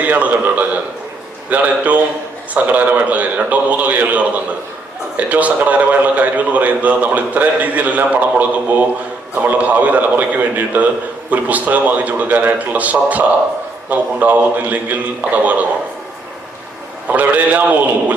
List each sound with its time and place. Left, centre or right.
0.0 s a man's voice: right
17.1 s a man's voice: right